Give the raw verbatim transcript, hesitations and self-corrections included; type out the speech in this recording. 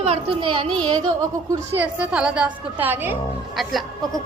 పడుతున్నాయి అని ఏదో ఒక కుర్చీ వేస్తే తల దాచుకుంటా అని అట్లా ఒక.